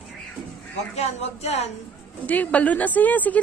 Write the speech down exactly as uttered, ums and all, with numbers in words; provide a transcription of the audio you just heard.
Wag dyan, wag dyan. Hindi, balo na siya. Sige.